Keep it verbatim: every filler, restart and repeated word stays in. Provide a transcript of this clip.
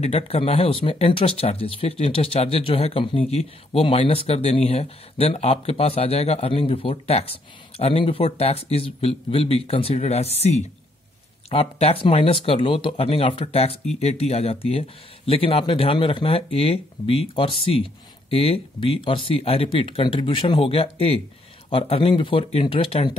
Deduct करना है उसमें interest charges, fixed interest charges जो है कंपनी की वो माइनस कर देनी है। Then आपके पास आ जाएगा earning before tax. Earning before tax is will be considered as C. आप टैक्स माइनस कर लो तो earning after tax E A T आ जाती है, लेकिन आपने ध्यान में रखना है ए बी और सी, ए बी और सी। I repeat, contribution हो गया ए और earning before interest and.